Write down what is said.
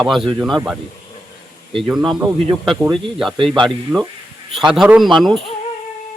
আবাস যোজনার বাড়ি। এই জন্য আমরা অভিযোগটা করেছি যাতে এই বাড়িগুলো সাধারণ মানুষ।